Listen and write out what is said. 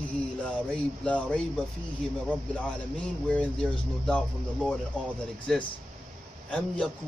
La rayba fihi min Rabbil Alameen, wherein there is no doubt from the Lord and all that exists. Am.